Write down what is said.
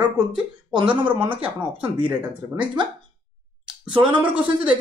କରୁଛି। 15 ନମ୍ବର ମନେ ରଖି ଆପଣ option B right answer ହେବ। ନେକ୍ସଟ ଯିବା 16 ନମ୍ବର କ୍ୱେଶ୍ଚନ।